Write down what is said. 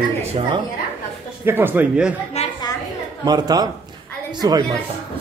Lesia. Jak masz na imię? Marta. Marta? Słuchaj, Marta.